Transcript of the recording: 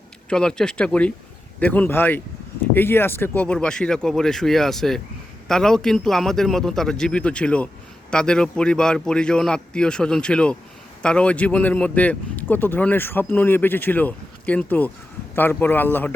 চলার চেষ্টা করি। দেখুন ভাই, এই যে আজকে কবরবাসীরা কবরে শুয়ে আছে, তারাও কিন্তু আমাদের মতন তারা জীবিত ছিল, তাদেরও পরিবার পরিজন আত্মীয় স্বজন ছিল, তারাও জীবনের মধ্যে কত ধরনের স্বপ্ন নিয়ে বেঁচে ছিল, কিন্তু তারপরও আল্লাহ।